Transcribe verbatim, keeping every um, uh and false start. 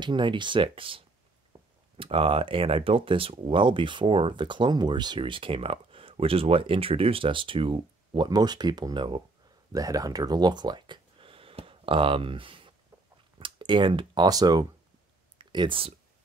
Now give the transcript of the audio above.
ninety-six. Uh, and I built this well before the Clone Wars series came out, which is what introduced us to what most people know the Headhunter to look like. Um, and also, it's